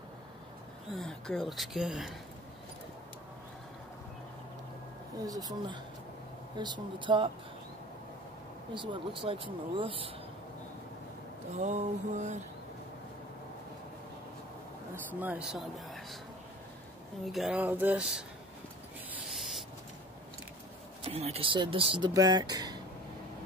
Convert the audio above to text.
Girl looks good. Here's it from the top. Here's what it looks like from the roof. The whole hood. That's nice, huh, guys? And we got all this. And like I said, this is the back.